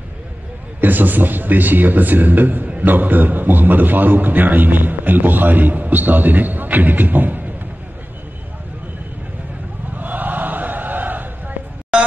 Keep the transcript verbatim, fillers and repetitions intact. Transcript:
S S F ദേശീയ president doctor Muhammad Farooq Naeemi അൽ ബുഖാരി ഉസ്താദിനെ ക്ഷണിക്കുന്നു.